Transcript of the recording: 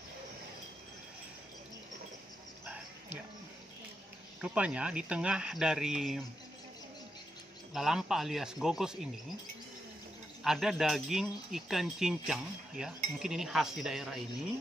Ya. Rupanya di tengah dari lalampa alias gogos ini ada daging ikan cincang ya, mungkin ini khas di daerah ini.